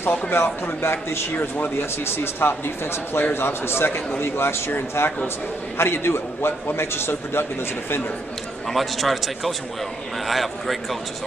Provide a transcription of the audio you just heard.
Talk about coming back this year as one of the SEC's top defensive players, obviously second in the league last year in tackles. How do you do it? What makes you so productive as a defender? I just try to take coaching well. Man, I have great coaches.